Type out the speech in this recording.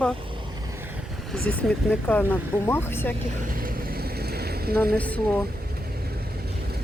Зі смітника над бумаг всяких нанесло.